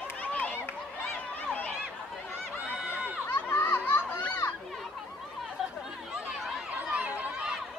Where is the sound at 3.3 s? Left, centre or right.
Left.